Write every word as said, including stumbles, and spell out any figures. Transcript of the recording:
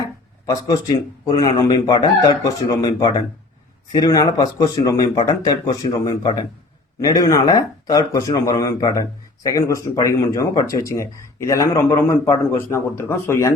First question குறுவினா ரொம்ப important, third question ரொம்ப important. சிறுவினால first question ரொம்ப important, third question ரொம்ப இம்பார்ட்டன்ட். நெடுவினால தேர்ட் கொஸ்டின் ரொம்ப ரொம்ப important. Second question படிக்க முடிஞ்சவங்க படிச்சு வச்சுங்க. இது எல்லாமே ரொம்ப ரொம்ப இம்பார்ட்டன்ட் கொஸ்டினாக கொடுத்துருக்கோம். ஸோ.